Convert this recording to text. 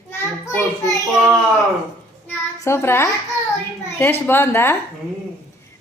Super. సూపరా? Taste బాగుందా?